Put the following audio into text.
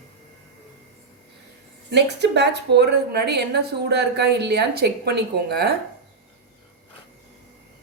Next batch போடுறதுக்கு முன்னாடி எண்ணெய் சூடாக இருக்கா இல்லையான்னு செக் பண்ணிக்கோங்க.